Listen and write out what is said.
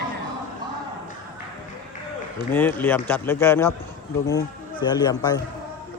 ลูกนี้เหลี่ยมจัดเหลือเกินครับลูกนี้เสียเหลี่ยมไป